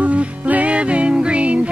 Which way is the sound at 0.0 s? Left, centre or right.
Centre.